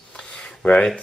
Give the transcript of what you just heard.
Right?